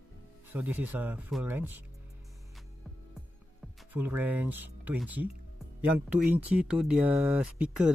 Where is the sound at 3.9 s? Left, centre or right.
Centre.